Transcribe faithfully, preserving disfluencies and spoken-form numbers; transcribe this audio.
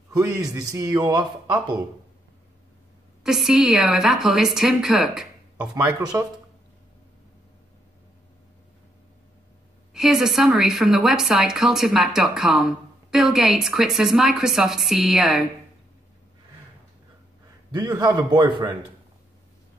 Who is the C E O of Apple? The C E O of Apple is Tim Cook. Of Microsoft? Here's a summary from the website cultivemac dot com. Bill Gates quits as Microsoft C E O. Do you have a boyfriend?